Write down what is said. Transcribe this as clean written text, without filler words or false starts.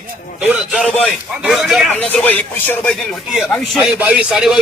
2000 रुपये, 2050 रुपये, 2100 रुपये दिली होती. 22, 22.5.